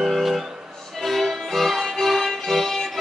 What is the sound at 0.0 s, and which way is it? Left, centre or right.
Music, centre.